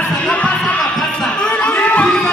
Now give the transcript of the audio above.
No pasa, no pasa.